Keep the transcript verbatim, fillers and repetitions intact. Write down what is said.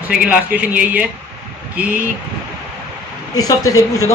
Second last question यही है कि इस हफ्ते से पूछ रहा हूँ।